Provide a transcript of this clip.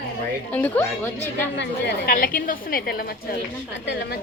ఎందుకు? కళ్ళ కింద వస్తున్నాయి తెల్ల మచ్చలు. తెల్ల.